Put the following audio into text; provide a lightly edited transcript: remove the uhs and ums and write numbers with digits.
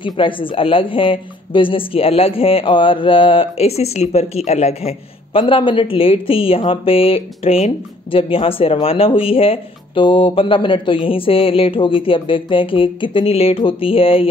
की प्राइसेस अलग हैं, बिज़नेस की अलग हैं और एसी स्लीपर की अलग हैं। 15 मिनट लेट थी यहाँ पे ट्रेन जब यहाँ से रवाना हुई है, तो 15 मिनट तो यहीं से लेट हो गई थी। अब देखते हैं कि कितनी लेट होती है।